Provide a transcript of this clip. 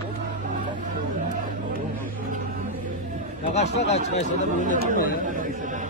Ya kaçta kaç kaç adam öyle durma ya.